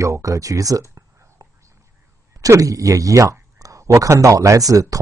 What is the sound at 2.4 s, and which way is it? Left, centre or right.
Speech, right.